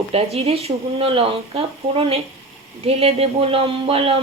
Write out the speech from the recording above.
গোটা জিরে, শুকনো লঙ্কা ফোড়নে ঢেলে দেব লম্বা।